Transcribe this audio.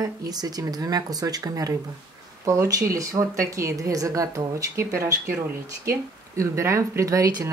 И с этими двумя кусочками рыбы. Получились вот такие две заготовочки, пирожки-рулетики. И убираем в предварительно